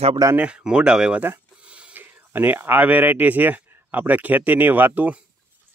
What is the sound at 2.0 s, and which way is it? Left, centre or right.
Speech, right.